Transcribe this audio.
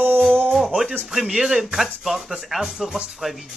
Heute ist Premiere im Katzbach, das erste Rostfrei-Video.